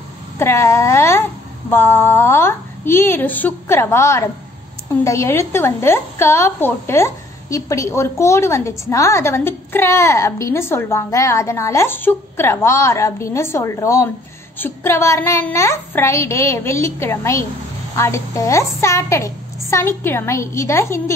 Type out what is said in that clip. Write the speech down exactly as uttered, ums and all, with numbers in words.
க்ர வா ஈர் சுக்ரவார். இந்த எழுத்து வந்து க போட்டு இப்படி ஒரு கோடு வந்துச்சுன்னா அதை வந்து க்ர அப்படின்னு சொல்வாங்க. அதனால சுக்ரவார் அப்படின்னு சொல்றோம். சுக்ரவார்னா என்ன? ஃப்ரைடே, வெள்ளிக்கிழமை. அடுத்து சாட்டர்டே, சனிக்கிழமை. இதை ஹிந்தி.